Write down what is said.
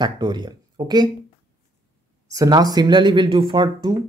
factorial. Okay, so now similarly we'll do for 2.